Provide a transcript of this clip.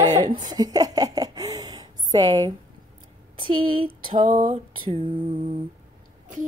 Say T to two.